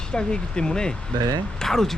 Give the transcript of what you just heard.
시작이기 때문에 네. 바로 지금.